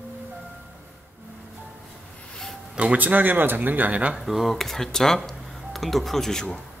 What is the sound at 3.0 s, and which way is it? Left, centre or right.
Speech, right.